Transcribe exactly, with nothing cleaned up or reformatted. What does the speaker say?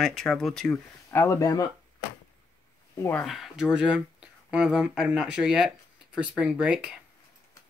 Might travel to Alabama or Georgia. One of them, I'm not sure yet, for spring break.